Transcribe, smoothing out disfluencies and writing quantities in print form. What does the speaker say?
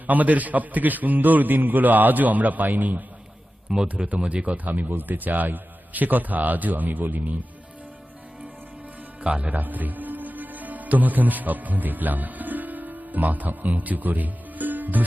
আমাদের সব থেকে সুন্দর দিনগুলো আজও আমরা পাইনি। মধুরতম যে কথা আমি বলতে চাই সে কথা আজও আমি বলিনি। কাল রাত্রে তোমাকে আমি স্বপ্ন দেখলাম, মাথা উঁচু করে।